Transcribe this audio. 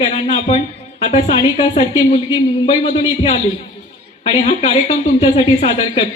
आपण आता सानिका सारखी मुलगी मुंबईमधून इथे आली आणि हा कार्यक्रम तुमच्यासाठी सादर करते.